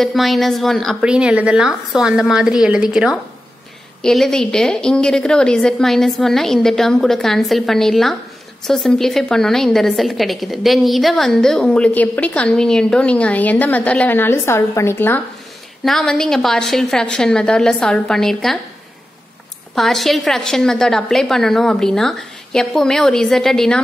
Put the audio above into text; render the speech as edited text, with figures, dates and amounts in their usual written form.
Minus 1 அப்படின்னு எழுதலாம். So அந்த மாதிரி எழுதிக்கிறோம். எழுதிட்டு இங்கே இருக்கிற ஒரு z minus 1 இந்த டேர்ம் கூட கேன்சல் பண்ணிடலாம். ஸோ சிம்பிளிஃபை பண்ணோன்னா இந்த ரிசல்ட் கிடைக்குது. தென் இதை வந்து உங்களுக்கு எப்படி கன்வீனியன்ட்டோ நீங்கள் எந்த மெத்தடில் வேணாலும் சால்வ் பண்ணிக்கலாம். நான் வந்து இங்கே பார்ஷியல் ஃப்ராக்ஷன் மெத்தடில் சால்வ் பண்ணியிருக்கேன். Partial fraction method apply பண்ணணும் அப்படின்னா எப்பவுமே ஒரு இசட்டை.